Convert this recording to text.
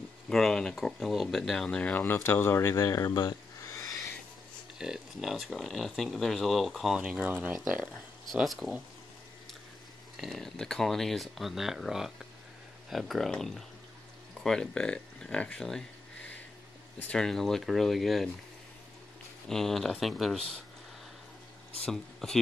Growing a little bit down there. I don't know if that was already there, but now it's growing. And I think there's a little colony growing right there. So that's cool. And the colonies on that rock have grown quite a bit, actually. It's starting to look really good. And I think there's a few.